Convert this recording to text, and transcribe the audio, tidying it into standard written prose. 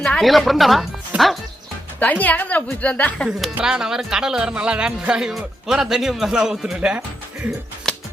நீ எல்லாம் ஃப்ரெண்டாடா? தண்ணி அகந்திர புடிச்சிட்டு வந்தா. நான் வேற கடலை வேற நல்லா வேண்டாம், பூரா தண்ணி நல்லா ஊத்துனுல.